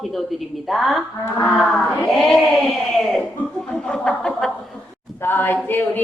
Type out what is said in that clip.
기도드립니다. 아멘. 자, 이제 우리.